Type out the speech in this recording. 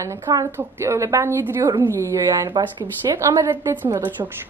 Karnı tok diye öyle ben yediriyorum diye yiyor yani, başka bir şey yok. Ama reddetmiyor da çok şükür.